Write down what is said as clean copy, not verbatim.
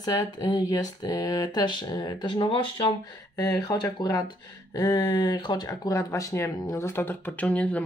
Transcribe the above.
Set jest też nowością, choć akurat właśnie został tak podciągnięty do